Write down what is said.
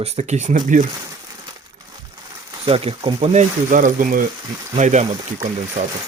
Ось такий набір всяких компонентів. Зараз, думаю, знайдемо такий конденсатор.